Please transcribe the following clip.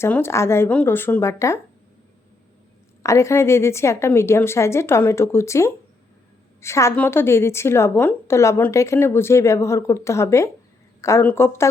চামচ আদা এবং রসুন বাটা। আর এখানে দিয়ে দিচ্ছি একটা মিডিয়াম সাইজের টমেটো কুচি। স্বাদ মতো দিয়ে দিচ্ছি লবণ। তো লবণটা এখানে বুঝেই ব্যবহার করতে হবে, কারণ কোপ্তা।